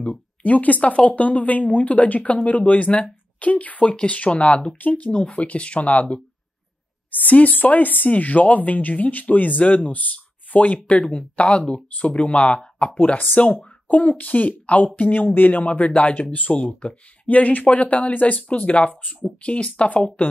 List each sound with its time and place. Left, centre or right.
0.4 s speech: left
4.0 s speech: left
4.9 s speech: left
7.1 s speech: left
13.8 s speech: left
15.6 s speech: left
16.5 s speech: left
17.3 s speech: left
18.5 s speech: left